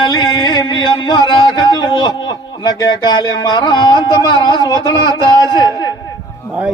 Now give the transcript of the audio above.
મિયનમાં રાખજો, નકે કાલે મારા તમારા સોતણા થશે.